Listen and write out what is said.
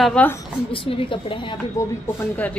अलावा उसमें भी कपड़े हैं, अभी वो भी ओपन कर रही।